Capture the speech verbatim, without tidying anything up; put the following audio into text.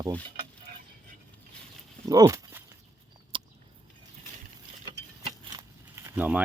ผม โอ้ หน่อไม้